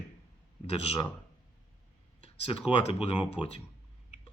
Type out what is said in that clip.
держави. Святкувати будемо потім.